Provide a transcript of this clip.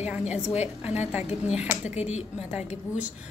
يعني اذواق، أنا تعجبني، حد غيري ما تعجبوش.